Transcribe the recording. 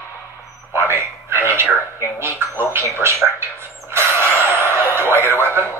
Why me? I need your unique Loki perspective. Do I get a weapon?